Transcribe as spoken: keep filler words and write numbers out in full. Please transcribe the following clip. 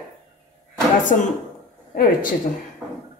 ரசம் வச்சிடலாம்.